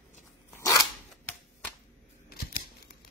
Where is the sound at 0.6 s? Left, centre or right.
Centre.